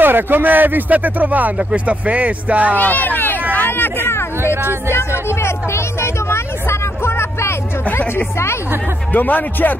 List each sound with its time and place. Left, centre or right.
0.0 s speech: right
1.6 s speech: centre
2.0 s speech: right
2.7 s a sound: left
4.8 s speech: left
9.1 s speech: left